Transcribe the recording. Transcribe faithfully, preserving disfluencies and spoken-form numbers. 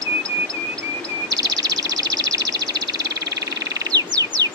(no speech)